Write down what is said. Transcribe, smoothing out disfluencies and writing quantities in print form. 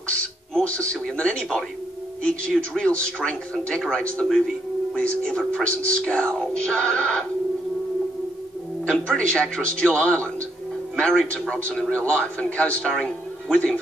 More Sicilian than anybody. He exudes real strength and decorates the movie with his ever-present scowl. Shut up! And British actress Jill Ireland, married to Bronson in real life and co-starring with him.